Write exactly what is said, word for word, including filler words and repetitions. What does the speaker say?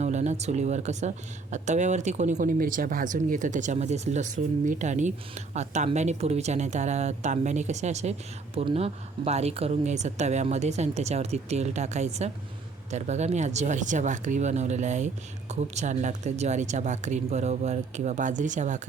बनवलं ना चुलीवर, कसं तव्यावरती कोणी कोणी मिरच्या भाजून घेतं, त्याच्यामध्येच लसूण, मीठ आणि तांब्याने, पूर्वीच्या नाही त्याला तांब्याने कसे असे पूर्ण बारीक करून घ्यायचं तव्यामध्येच आणि त्याच्यावरती तेल टाकायचं. तर बघा, मी आज ज्वारीच्या भाकरी बनवलेल्या आहे. खूप छान लागतं ज्वारीच्या भाकरींबरोबर किंवा बाजरीच्या भाकरी.